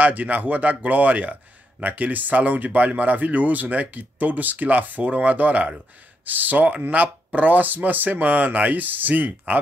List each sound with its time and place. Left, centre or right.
0.0 s a man's voice: right